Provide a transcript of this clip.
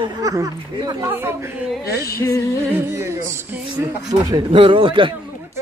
Слушай, ну Ролка.